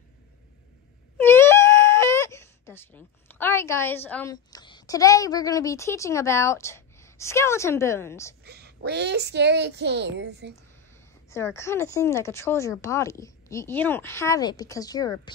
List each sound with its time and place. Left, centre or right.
1.1 s speech: centre
8.5 s speech: right
11.2 s speech: centre